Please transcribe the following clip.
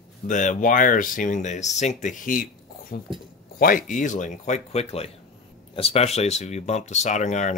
The wires seeming to sink the heat quite easily and quite quickly, especially if you bump the soldering iron.